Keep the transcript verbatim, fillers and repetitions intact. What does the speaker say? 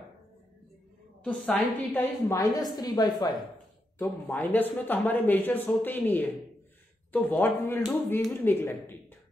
तो sine theta is minus three by five तो minus में तो हमारे मेजर्स होते ही नहीं है तो what we will do we will neglect it.